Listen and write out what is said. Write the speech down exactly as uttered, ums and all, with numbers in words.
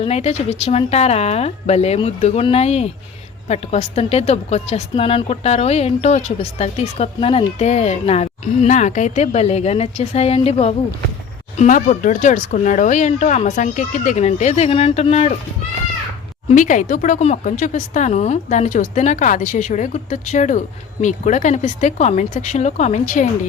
అయితే చూపించమంటారా? భలే ముద్దుగున్నాయి. పట్టుకొస్తుంటే దొబ్బుకొచ్చేస్తున్నాను అనుకుంటారో ఏంటో, చూపిస్తాక తీసుకొస్తున్నాను అంతే. నా నాకైతే భలేగా నచ్చేసాయండి బాబు. మా బుడ్డోడు జడుచుకున్నాడో ఏంటో, అమ్మ సంకెక్కి దిగనంటే దిగనంటున్నాడు. మీకైతే ఇప్పుడు ఒక మొక్కను చూపిస్తాను. దాన్ని చూస్తే నాకు ఆదిశేషుడే గుర్తొచ్చాడు. మీకు కూడా కనిపిస్తే కామెంట్ సెక్షన్లో కామెంట్ చేయండి.